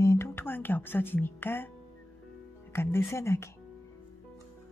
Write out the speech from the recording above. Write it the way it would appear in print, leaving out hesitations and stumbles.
통통한 게 없어지니까 약간 느슨하게.